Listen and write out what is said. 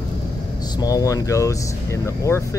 Small one goes in the orifice.